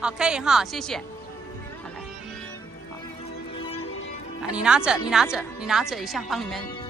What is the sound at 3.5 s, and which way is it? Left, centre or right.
Music, centre.